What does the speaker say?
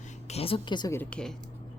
계속 계속 이렇게.